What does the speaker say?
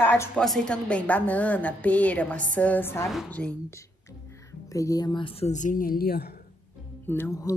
Tipo, aceitando bem. Banana, pera, maçã, sabe? Gente, peguei a maçãzinha ali, ó. Não rolou.